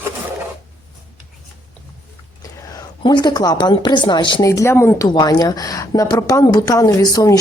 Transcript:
Мультиклапан призначений для монтування на пропан-бутанові сонячні.